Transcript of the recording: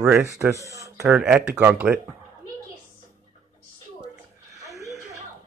Wrist turn at the gauntlet.